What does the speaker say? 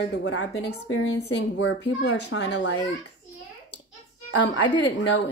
To what I've been experiencing, where people are trying to like, I didn't know.